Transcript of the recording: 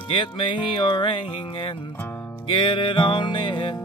Get me a ring and get it on this.